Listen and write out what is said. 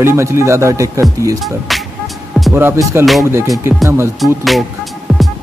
बड़ी मछली ज़्यादा अटैक करती है इस पर। और आप इसका लॉक देखें, कितना मजबूत लॉक।